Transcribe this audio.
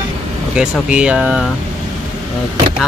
Ok, sau khi tháo.